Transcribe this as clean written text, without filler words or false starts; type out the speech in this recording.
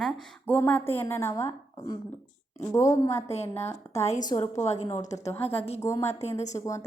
ಗೋಮಾತೆಯನ್ನು ನಾವು ಗೋಮಾತೆಯನ್ನು ತಾಯಿ ಸ್ವರೂಪವಾಗಿ ನೋಡ್ತಿರ್ತೇವೆ. ಹಾಗಾಗಿ ಗೋಮಾತೆಯಿಂದ ಸಿಗುವಂಥ.